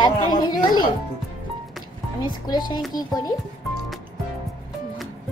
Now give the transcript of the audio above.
একটা জিনিস বলি, আমি স্কুলের সঙ্গে কি করি?